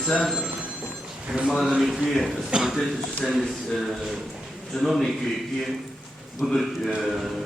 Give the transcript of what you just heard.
Центр. Ми мали на меті скоротити чисельність чиновників, які будуть.